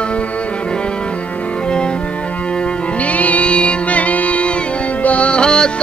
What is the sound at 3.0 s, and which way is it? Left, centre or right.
Music, left.